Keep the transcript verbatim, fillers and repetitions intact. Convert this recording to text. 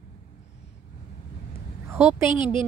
Hoping hindi.